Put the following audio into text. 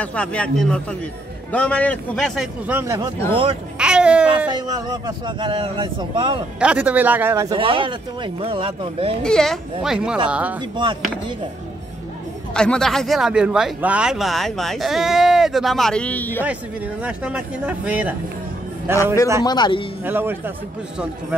Sua vez aqui em nossa vida. Dona Maria, conversa aí com os homens, levanta o rosto. E passa aí um alô pra sua galera lá em São Paulo. Ela tem também lá, galera lá em São Paulo? É, ela tem uma irmã lá também. E é, uma irmã lá. Tá tudo de bom aqui, diga. A irmã dela vai ver lá mesmo, não vai? Vai, sim. Ei, Dona Maria. Vai, Severina, nós estamos aqui na feira. A feira do Manari. Ela hoje está sem posição de conversa.